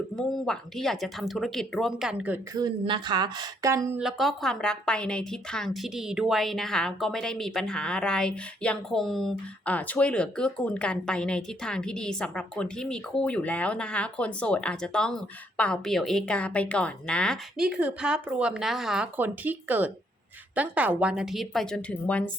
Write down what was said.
มุ่งหวังที่อยากจะทำธุรกิจร่วมกันเกิดขึ้นนะคะกันแล้วก็ความรักไปในทิศทางที่ดีด้วยนะคะ ก็ไม่ได้มีปัญหาอะไร ยังคงช่วยเหลือเกื้อกูลกันไปในทิศทางที่ดีสำหรับคนที่มีคู่อยู่แล้วนะคะ คนโสดอาจจะต้องเปล่าเปลี่ยวเอกาไปก่อนนะ นี่คือภาพรวมนะคะ คนที่เกิด ตั้งแต่วันอาทิตย์ไปจนถึงวัน